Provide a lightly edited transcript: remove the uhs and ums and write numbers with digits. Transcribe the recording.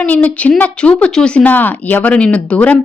నిన్ను చిన్న చూపు చూసినా, ఎవరు నిన్ను దూరం